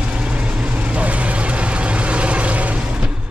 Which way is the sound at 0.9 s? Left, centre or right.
Right.